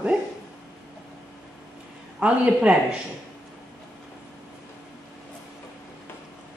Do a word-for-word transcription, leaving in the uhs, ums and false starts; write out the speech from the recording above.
Ali je previše.